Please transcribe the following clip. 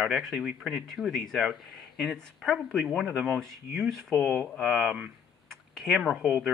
Actually, we printed two of these out, and it's probably one of the most useful camera holder.